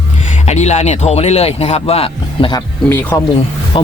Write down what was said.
ID Line เนี่ยโทรมาได้เลยนะครับว่านะครับมีข้อมูล